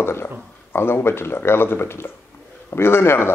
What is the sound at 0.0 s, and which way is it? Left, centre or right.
Speech, left.